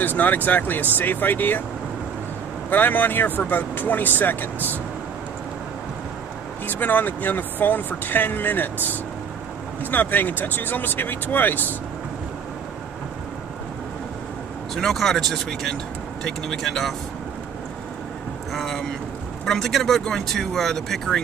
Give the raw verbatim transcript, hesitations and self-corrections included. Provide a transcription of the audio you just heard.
Is not exactly a safe idea, but I'm on here for about twenty seconds. He's been on the, on the phone for ten minutes. He's not paying attention. He's almost hit me twice. So no cottage this weekend. Taking the weekend off. Um, but I'm thinking about going to uh, the Pickering.